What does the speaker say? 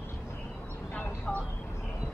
交錯。